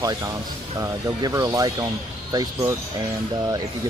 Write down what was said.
Pythons. Go give her a like on Facebook, and if you get